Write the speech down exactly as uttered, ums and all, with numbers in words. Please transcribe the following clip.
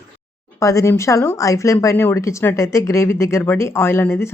పది నిమిషాలు high flame పైనే ఉడికించినట్టయితే గ్రేవీ దగ్గర పడి ఆయిల్ అనేది.